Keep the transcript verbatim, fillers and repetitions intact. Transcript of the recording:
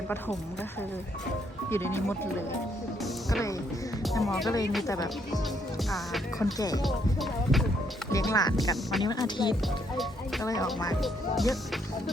ประถมก็คือ อยู่ในนี้หมดเลย ก็เลยในมอก็เลยมีแต่แบบ อ่าคนแก่ เลี้ยงหลานกัน วันนี้วันอาทิตย์ ก็เลยออกมาเยอะ